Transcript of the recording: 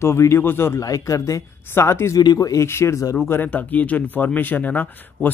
तो वीडियो को ज़रूर लाइक कर दें, साथ ही इस वीडियो को एक शेयर ज़रूर करें ताकि ये जो इन्फॉर्मेशन है ना वो।